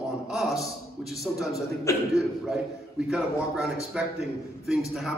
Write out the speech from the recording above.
On us, which is sometimes I think what we do, right? We kind of walk around expecting things to happen.